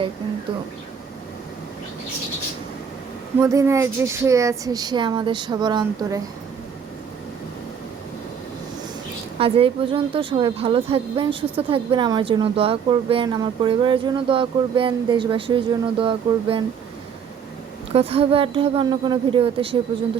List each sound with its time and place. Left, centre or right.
3.4 s speech: centre
9.4 s a woman's voice: right
17.9 s a woman's voice: right